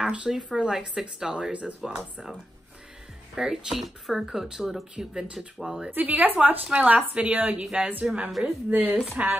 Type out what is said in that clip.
Actually for like $6 as well, so very cheap for a Coach little cute vintage wallet. So if you guys watched my last video, you guys remember this hat.